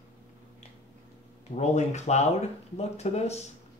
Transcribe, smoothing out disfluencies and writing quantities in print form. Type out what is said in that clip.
Rolling cloud look to this.